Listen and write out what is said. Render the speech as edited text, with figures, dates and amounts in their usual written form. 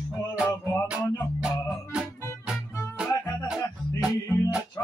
Sor van a nyakam, fekete testél.